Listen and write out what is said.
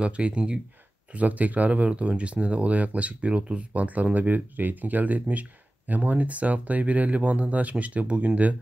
Tuzak reytingi tuzak tekrarı ve öncesinde de o da yaklaşık 1.30 bantlarında bir reyting elde etmiş. Emanet ise haftayı 1.50 bandında açmıştı. Bugün de